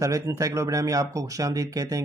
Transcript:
Service encyclopedia में आपको खुशामदीद कहते हैं।